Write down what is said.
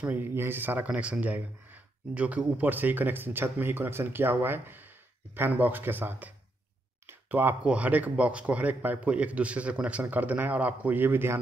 में यहीं से सारा कनेक्शन जाएगा, जो कि ऊपर से ही कनेक्शन, छत में ही कनेक्शन किया हुआ है फैन बॉक्स के साथ। तो आपको हर एक बॉक्स को, हर एक पाइप को एक दूसरे से कनेक्शन कर देना है। और आपको ये भी ध्यान